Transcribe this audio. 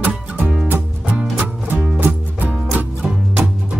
(no speech)